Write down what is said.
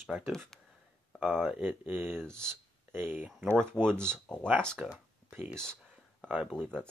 Perspective. It is a Northwoods, Alaska piece. I believe that's